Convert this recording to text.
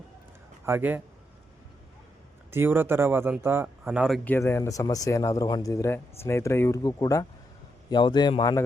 ಹಾಗೆ ತೀವ್ರತರವಾದಂಥ ಅನಾರೋಗ್ಯದ ಏನು ಸಮಸ್ಯೆ ಏನಾದರೂ ಹೊಂದಿದರೆ ಸ್ನೇಹಿತರೆ, ಇವ್ರಿಗೂ ಕೂಡ ಯಾವುದೇ.